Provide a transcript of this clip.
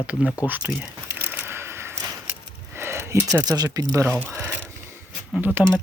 Тут не коштує. І це вже підбирав. Ну, тут там.